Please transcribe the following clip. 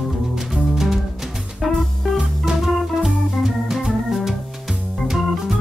(no speech)